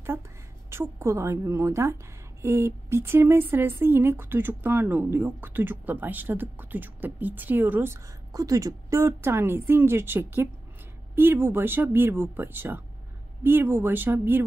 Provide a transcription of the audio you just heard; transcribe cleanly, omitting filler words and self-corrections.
Çok kolay bir model. Bitirme sırası yine kutucuklarla oluyor. Kutucukla başladık, kutucukla bitiriyoruz. Kutucuk 4 tane zincir çekip bir bu başa, bir bu başa, bir bu başa, bir